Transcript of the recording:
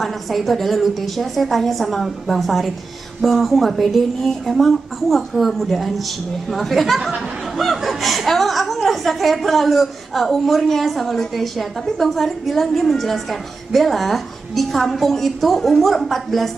Anak saya itu adalah Lutesha. Saya tanya sama Bang Farid, "Bang, aku nggak pede nih, emang aku nggak kemudaan sih, maaf ya. Emang aku ngerasa kayak terlalu umurnya sama Lutesha." Tapi Bang Farid bilang, dia menjelaskan, "Bella, di kampung itu umur 14